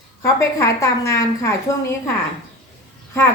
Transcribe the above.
เขาไปขายตามงานค่ะ ช่วงนี้ค่ะ ค่ะ